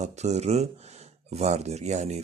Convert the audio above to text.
Hatırı vardır. Yani.